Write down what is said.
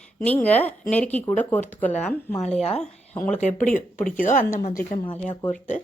நீங்கள் நெருக்கி கூட கோர்த்துக்கொள்ளலாம் மாலையாக. உங்களுக்கு எப்படி பிடிக்குதோ அந்த மாதிரிக்கு மாலையாக கோர்த்து.